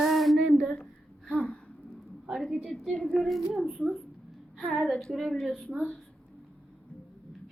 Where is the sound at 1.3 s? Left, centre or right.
Centre.